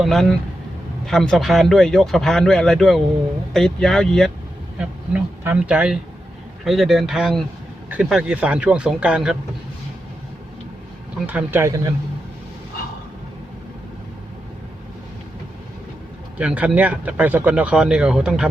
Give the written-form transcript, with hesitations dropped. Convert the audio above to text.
นั้น ทำสะพานด้วยยกสะพานด้วยอะไรด้วยโอ้โหติดยาวเหยียดครับเนาะทำใจ ใครจะเดินทางขึ้นภาคอีสานช่วงสงกรานต์ครับ ต้องทำใจกัน อย่างคันเนี้ยจะไปสกลนครนี่ก็โหต้องทำ